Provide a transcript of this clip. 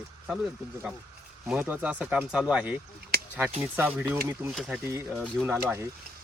चालू आहे तुमचं काम, महत्त्वाचं असं काम चालू आहे. छाटणीचा व्हिडिओ मी तुमच्यासाठी घेऊन आलो आहे.